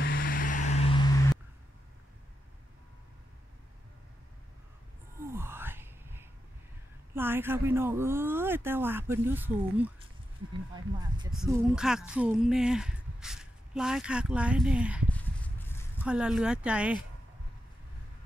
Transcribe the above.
โอ้ย หลายค่ะพี่น้องเอ้ย แต่ว่าเพิ่นอยู่สูง สูงคักสูงแน่ หลายคักหลายแน่ ข้อยละเหลือใจ